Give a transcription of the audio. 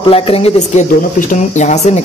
Apply करेंगे तो इसके दोनों पिस्टन यहाँ से।